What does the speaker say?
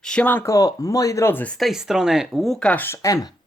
Siemanko, moi drodzy, z tej strony Łukasz M.